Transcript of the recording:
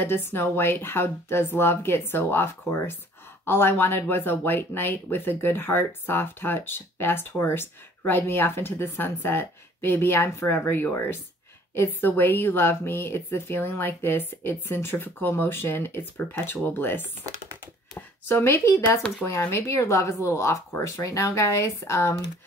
To Snow White, how does love get so off course? All I wanted was a white knight with a good heart, soft touch, fast horse, ride me off into the sunset. Baby, I'm forever yours. It's the way you love me. It's the feeling like this. It's centrifugal motion. It's perpetual bliss. So maybe that's what's going on. Maybe your love is a little off course right now, guys.